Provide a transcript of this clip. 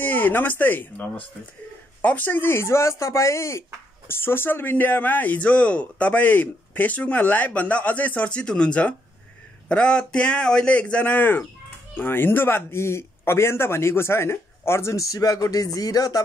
नमस्ते। नमस्ते। अभिषेकजी, हिजो आज तपाईँ सोसल मिडियामा, हिजो तपाईँ फेसबुकमा लाइभ भन्दा अझै चर्चित हुनुहुन्छ र त्यहाँ अहिले एकजना हिन्दूवादी अभियन्ता भनिएको छ हैन, अर्जुन शिवाकोटीजी र।